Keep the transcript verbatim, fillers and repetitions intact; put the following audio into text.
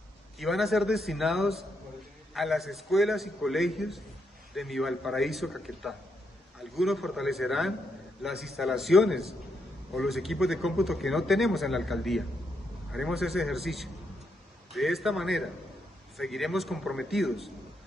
Y van a ser destinados a las escuelas y colegios de mi Valparaíso Caquetá. Algunos fortalecerán las instalaciones o los equipos de cómputo que no tenemos en la alcaldía. Haremos ese ejercicio. De esta manera, seguiremos comprometidos.